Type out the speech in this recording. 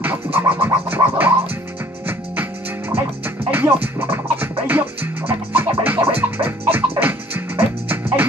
Hey, yo, hey, yo, hey, hey, hey.